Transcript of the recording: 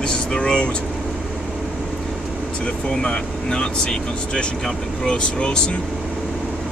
This is the road to the former Nazi concentration camp in Gross-Rosen.